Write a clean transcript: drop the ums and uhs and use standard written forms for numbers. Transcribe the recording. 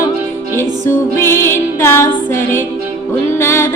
இயேசுவின் தாசரே உன்னத.